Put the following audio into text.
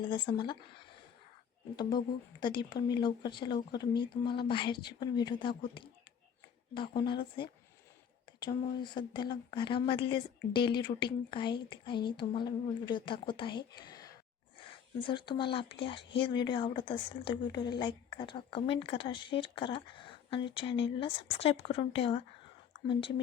जसं मला तर बघू, तरी पण मी लवकरच्या लवकर मी तुम्हाला बाहेरचे पण व्हिडिओ दाखवणारच आहे. त्याच्यामुळे सध्याला घरामधलेच डेली रुटीन काय ते काय नाही तुम्हाला मी व्हिडिओ दाखवत आहे. जर तुम्हाला आपले हे व्हिडिओ आवडत असेल तर व्हिडिओला लाईक करा, कमेंट करा, शेअर करा आणि चॅनेलला सबस्क्राईब करून ठेवा. म्हणजे मी.